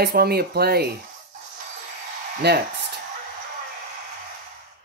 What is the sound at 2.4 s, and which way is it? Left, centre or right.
Speech, right.